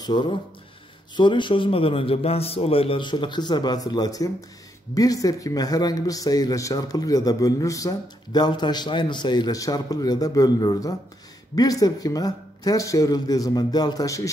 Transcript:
Soru. Soruyu çözmeden önce ben size olayları şöyle kısa bir hatırlatayım. Bir tepkime herhangi bir sayıyla çarpılır ya da bölünürse delta H aynı sayıyla çarpılır ya da bölünürdü. Bir tepkime ters çevrildiği zaman delta H.